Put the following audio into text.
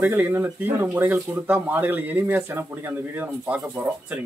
முறைகள் என்னென்ன தீவன முறைகள் கொடுத்தா மாடுகள் எளிமையா செனை பிடிக்கும் அந்த வீடியோ நம்ம பார்க்க போறோம். சரிங்க.